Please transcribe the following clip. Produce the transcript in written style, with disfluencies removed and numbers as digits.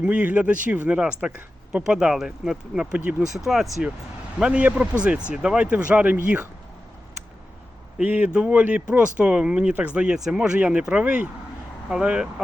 Моїх глядачів не раз так попадали на подібну ситуацію. У мене є пропозиція, давайте вжаримо їх. І доволі просто, мені так здається, може, я не правий, але.